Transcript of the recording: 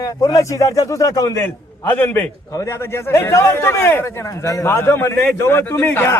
पूर्ण शिजारचा दुसरा खाऊन देईल अजून बी. नाही, जवळ तुम्ही, माझं म्हणणं आहे, जवळ तुम्ही घ्या.